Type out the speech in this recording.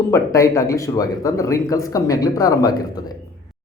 ತುಂಬ ಟೈಟ್ ಆಗಲಿ ಶುರುವಾಗಿರ್ತದೆ. ಅಂದರೆ ರಿಂಕಲ್ಸ್ ಕಮ್ಮಿ ಆಗಲಿ ಪ್ರಾರಂಭ ಆಗಿರ್ತದೆ.